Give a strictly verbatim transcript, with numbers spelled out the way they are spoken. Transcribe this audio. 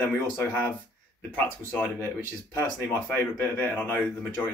Then we also have the practical side of it, which is personally my favourite bit of it, and I know the majority